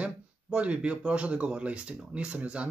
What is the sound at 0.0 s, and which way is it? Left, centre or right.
Speech, right.